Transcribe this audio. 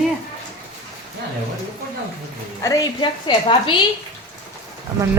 અરે, ઈ ફેંકશે ભાભી. આમાં.